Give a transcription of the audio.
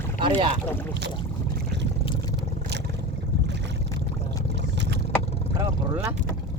Arya. Para mapurol na.